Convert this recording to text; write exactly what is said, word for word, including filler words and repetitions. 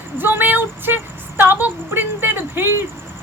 জমে উঠছে স্তাবক বৃন্দের ভিড়।